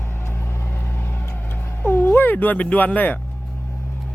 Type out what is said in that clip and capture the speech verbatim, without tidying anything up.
โอ้ยดวนเป็นดวนเลยอะ